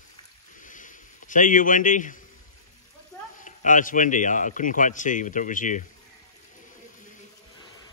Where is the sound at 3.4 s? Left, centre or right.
Left.